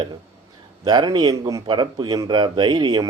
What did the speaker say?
தரணி எங்கும் பரப்புகின்றார் தைரியம்.